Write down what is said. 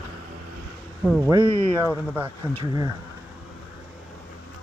We're way out in the backcountry here.